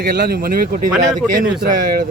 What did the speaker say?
ಎಲ್ಲ ನೀವು ಮನವಿ ಕೊಟ್ಟಿದ್ದೀರಾ? ಅದಕ್ಕೆ ಏನು ಉತ್ತರ ಹೇಳಿದ್ರು?